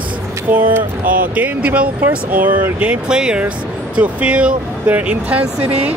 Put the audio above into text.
For game developers or game players to feel their intensity.